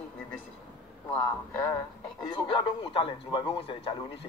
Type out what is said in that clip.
Biribi si. Obi abɛhu wo talent no, ba bɛhu sɛ kyale oni.